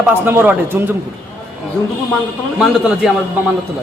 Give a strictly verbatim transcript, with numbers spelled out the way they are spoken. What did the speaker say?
পাঁচ নম্বর ওয়ার্ডে ঝুমঝুমপুর। ঝুমঝুমপুর মান্দারতলা। মান্দারতলা, জি, আমার মান্দারতলা।